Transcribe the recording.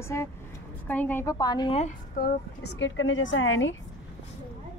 जैसे कहीं कहीं पर पानी है तो स्केट करने जैसा है नहीं।